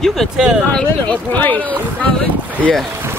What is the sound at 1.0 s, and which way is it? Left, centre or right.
Speech, left.